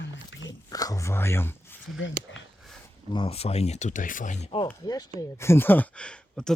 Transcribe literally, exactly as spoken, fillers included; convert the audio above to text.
Chowają. Cudeńka. No fajnie, tutaj fajnie. O, jeszcze jeden. No, bo to.